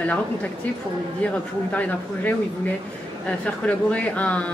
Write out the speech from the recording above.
L'a recontacté pour lui parler d'un projet où il voulait faire collaborer un